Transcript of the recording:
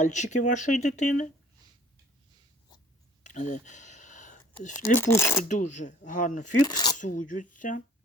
Пальчики вашої дитини. Ліпучки дуже гарно фіксуються.